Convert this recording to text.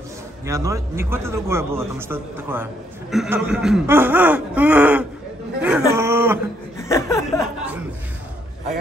Ни одно, ни какое-то другое было, там что-то такое.